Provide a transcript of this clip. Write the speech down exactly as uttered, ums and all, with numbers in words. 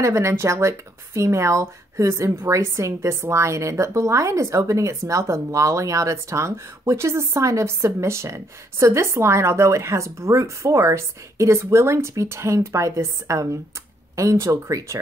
Of an angelic female who's embracing this lion, and the, the lion is opening its mouth and lolling out its tongue, which is a sign of submission. So this lion, although it has brute force, it is willing to be tamed by this um, angel creature.